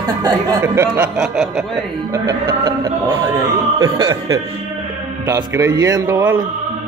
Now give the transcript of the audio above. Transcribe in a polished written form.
Ahí va a comprar la moto, güey. ¿Estás creyendo, vale?